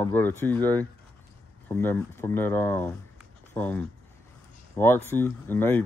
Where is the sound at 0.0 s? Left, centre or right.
Centre.